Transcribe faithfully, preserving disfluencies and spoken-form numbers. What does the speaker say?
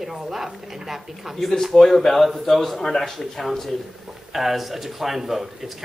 It all up, and that becomes You can spoil your ballot, but those aren't actually counted as a declined vote. It's